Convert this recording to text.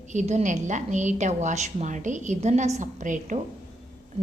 ಇದನ್ನೆಲ್ಲ ನೀಟಾಗಿ ವಾಶ್ ಮಾಡಿ ಇದನ್ನು ಸಪ್ರೇಟು.